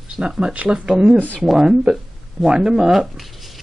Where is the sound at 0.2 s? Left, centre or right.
Right; by 3.6 s centre.